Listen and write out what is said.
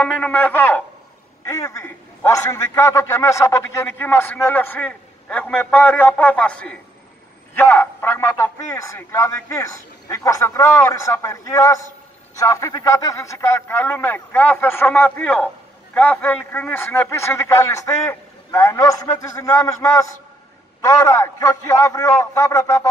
Μείνουμε εδώ. Ήδη ως συνδικάτο και μέσα από την γενική μας συνέλευση έχουμε πάρει απόφαση για πραγματοποίηση κλαδικής 24ωρης απεργίας. Σε αυτή την κατεύθυνση καλούμε κάθε σωματείο, κάθε ειλικρινή συνεπή συνδικαλιστή να ενώσουμε τις δυνάμεις μας τώρα και όχι αύριο. Θα έπρεπε από